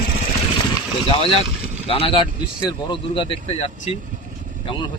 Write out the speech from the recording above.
তো যাওয়া যাক, রানাঘাট বিশ্বের বড় দুর্গা দেখতে যাচ্ছি। কেমন।